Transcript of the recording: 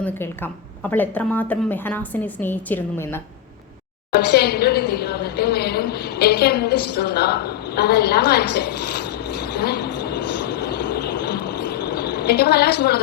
കേൾക്കാം അവൾ എത്രമാത്രം മെഹനാസിനെ സ്നേഹിച്ചിരുന്നുവെന്ന്. പക്ഷെ എന്റെ ഒരു ഇതിൽ വന്നിട്ട് മേനും എനിക്ക് എന്ത് ഇഷ്ടമുണ്ടോ അതെല്ലാം വാങ്ങിച്ചേ. എനിക്കപ്പോ നല്ല വിഷമമുള്ളത്.